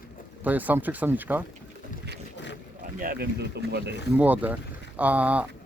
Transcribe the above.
To jest samczyk, samiczka? A nie wiem, to młode jest. Młode. A